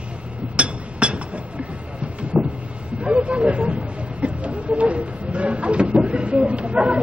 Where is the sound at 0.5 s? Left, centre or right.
Right.